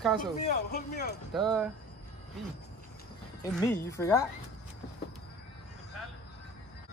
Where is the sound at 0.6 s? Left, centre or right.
Left.